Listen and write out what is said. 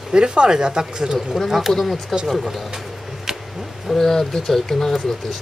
ベルファーレでアタックするときに、これも子供使ってるから、これが出ちゃいけないやつだって。